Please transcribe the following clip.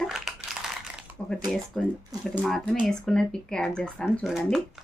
ఒకటి మాత్రమే వేసుకున్నది పిక్ యాడ్ చేస్తాను చూడండి.